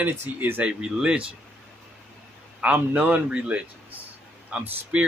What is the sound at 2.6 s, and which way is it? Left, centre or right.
Speech, right.